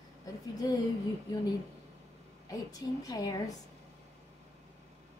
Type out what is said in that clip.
But if you do, you'll need 18 pairs.